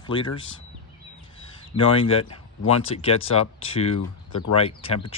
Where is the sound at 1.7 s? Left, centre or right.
Centre.